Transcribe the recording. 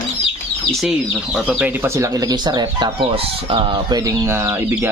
I-save or pwede pa silang ilagay sa ref tapos pwedeng ibigay.